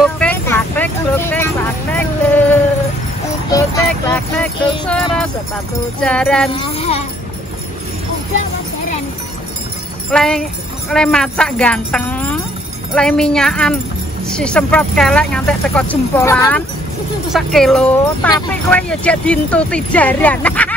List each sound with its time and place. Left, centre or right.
0.0 s vehicle: centre
4.1 s a sound: centre
5.9 s speech: centre
6.5 s a sound: centre
10.1 s jingle bell: centre
10.9 s speech: centre